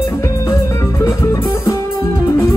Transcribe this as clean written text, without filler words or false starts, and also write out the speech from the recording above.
(no speech)